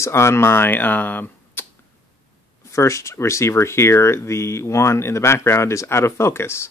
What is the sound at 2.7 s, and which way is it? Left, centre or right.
Speech, left.